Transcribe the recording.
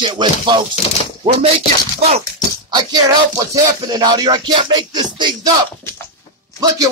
With, folks. We're making, folks, I can't help what's happening out here. I can't make this thing up. Look at